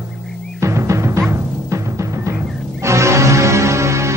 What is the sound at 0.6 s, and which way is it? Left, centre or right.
Timpani, right.